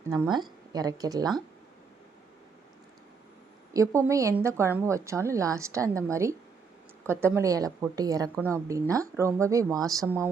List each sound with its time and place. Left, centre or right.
0.1 s a woman's voice: centre
3.7 s a woman's voice: centre